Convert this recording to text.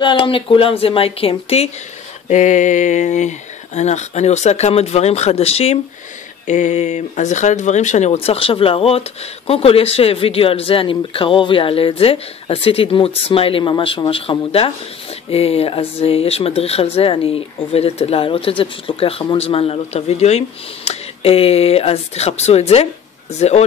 שלום לכולם, זה מייקי MT. אני עושה כמה דברים חדשים. אז אחד הדברים שאני רוצה עכשיו להראות, קודם כל יש וידאו על זה, אני בקרוב אעלה את זה. עשיתי דמות סמיילי ממש ממש חמודה, אז יש מדריך על זה, אני עובדת להעלות את זה, פשוט לוקח המון זמן להעלות את הוידאוים, אז תחפשו את זה. זה או